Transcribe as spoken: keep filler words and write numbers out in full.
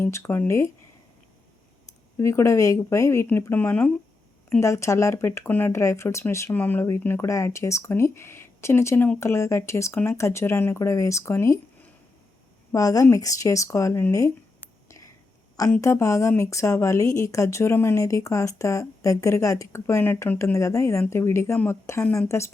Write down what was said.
వేయించుకోండి. ఇవి కూడా వేగిపోయి వీటిని ఇప్పుడు మనం ఇందాక చల్లారి పెట్టుకున్న డ్రై ఫ్రూట్స్ మిశ్రమంలో వీటిని కూడా యాడ్ చేసుకొని చిన్న చిన్న ముక్కలుగా కట్ చేసుకున్న ఖర్జూరాన్ని కూడా వేసుకొని బాగా మిక్స్ చేసుకోవాలండి. అంతా బాగా మిక్స్ అవ్వాలి. ఈ ఖర్జూరం అనేది కాస్త దగ్గరగా అతికిపోయినట్టు ఉంటుంది కదా, ఇదంతా విడిగా మొత్తాన్ని అంతా.